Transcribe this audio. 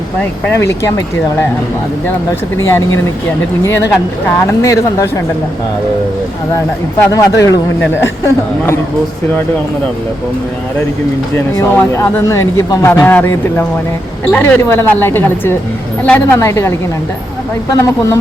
ഇപ്പോഴാണ് വിളിക്കാൻ പറ്റിയത് അവളെ. അപ്പോൾ അതിന്റെ സന്തോഷത്തിന് ഞാനിങ്ങനെ നിൽക്കുക. എന്റെ കുഞ്ഞിനെ ഒന്ന് കാണുന്ന ഒരു സന്തോഷമുണ്ടല്ലോ, അതാണ് ഇപ്പം അത് മാത്രമേ ഉള്ളൂ മുന്നിൽ. അമ്മ ബിഗ് ബോസ് സ്ഥിരമായിട്ട് കാണുന്ന ഒരാളല്ലേ, അപ്പം ആരായിരിക്കും വിൻ ചെയ്യാൻ അയ്യോ, അതൊന്നും എനിക്കിപ്പം പറയാൻ അറിയത്തില്ല മോനെ. എല്ലാവരും ഒരുപോലെ നന്നായിട്ട് കളിച്ച്, എല്ലാവരും നന്നായിട്ട് കളിക്കുന്നുണ്ട്. അപ്പോൾ ഇപ്പം നമുക്കൊന്നും.